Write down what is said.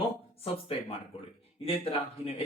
Subscribe ಮಾಡ್ಕೊಳ್ಳಿ. ಇದೇ ತರ ಇನ್ನು.